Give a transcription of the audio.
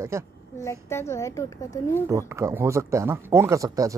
क्या? लगता तो है, टोटका तो नहीं होगा। टोटका हो सकता है ना, कौन कर सकता है ऐसे?